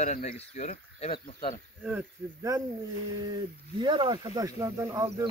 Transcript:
Öğrenmek istiyorum. Evet muhtarım. Evet, ben diğer arkadaşlardan aldığım